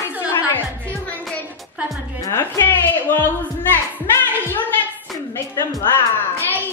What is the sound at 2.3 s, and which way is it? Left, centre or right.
A woman's voice, left.